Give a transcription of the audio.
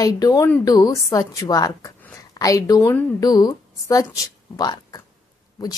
I don't do such work. I don't do such work.